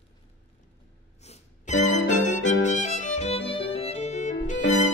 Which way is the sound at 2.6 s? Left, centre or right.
Left.